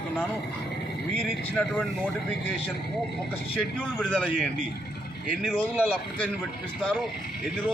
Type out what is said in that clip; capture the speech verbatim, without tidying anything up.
మీరిచ్చినటువంటి నోటిఫికేషన్కు ఒక షెడ్యూల్ విడుదల చేయండి. ఎన్ని రోజులలో అప్లికేషన్ పెట్టిస్తారు, ఎన్ని రోజులు.